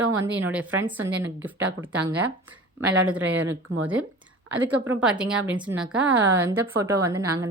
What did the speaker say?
வந்து என்னுடைய ஃப்ரெண்ட்ஸ் வந்து எனக்கு கிஃப்டாக கொடுத்தாங்க மயிலாடுதுறை இருக்கும்போது. அதுக்கப்புறம் பார்த்தீங்க அப்படின்னு சொன்னாக்கா, இந்த ஃபோட்டோ வந்து நாங்கள்.